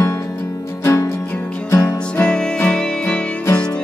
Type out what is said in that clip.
You can taste.